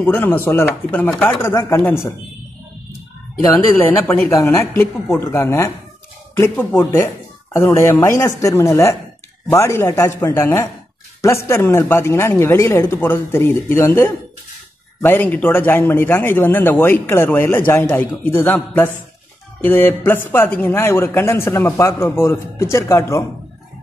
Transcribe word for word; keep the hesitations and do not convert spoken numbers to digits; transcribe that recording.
கூட நம்ம சொல்லலாம். இப்போ நம்ம காட்டுறது தான் கண்டென்சர். இதை வந்து இதில் என்ன பண்ணியிருக்காங்கன்னா கிளிப்பு போட்டிருக்காங்க. கிளிப்பு போட்டு அதனுடைய மைனஸ் டெர்மினலை பாடியில் அட்டாச் பண்ணிட்டாங்க. ப்ளஸ் டெர்மினல் பார்த்தீங்கன்னா நீங்கள் வெளியில் எடுத்து போகிறது தெரியுது. இது வந்து வயரிங் கிட்டோட ஜாயின் பண்ணிட்டாங்க. இது வந்து அந்த ஒயிட் கலர் ஒயரில் ஜாயிண்ட் ஆகிக்கும். இதுதான் ப்ளஸ். இது ப்ளஸ் பார்த்தீங்கன்னா ஒரு கண்டென்சர் நம்ம பார்க்குறோம். இப்போ ஒரு பிக்சர் காட்டுறோம்.